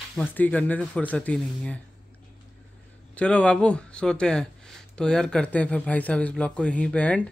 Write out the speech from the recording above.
मस्ती करने से फुर्सत ही नहीं है। चलो बाबू सोते हैं। तो यार करते हैं फिर भाई साहब इस ब्लॉग को यहीं पे एंड।